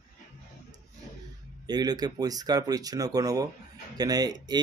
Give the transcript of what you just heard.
এগুলোকে পরিষ্কার পরিচ্ছন্ন করে নেবো। কেন এই।